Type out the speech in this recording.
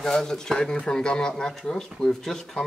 Guys, it's Jaden from Gumlot Naturalist. We've just come